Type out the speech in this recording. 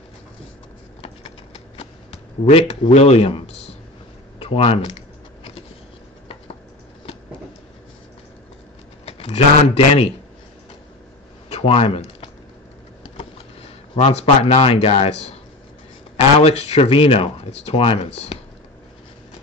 Rick Williams, Twyman. John Denny, Twyman. We're on spot 9, guys. Alex Trevino, it's Twyman's.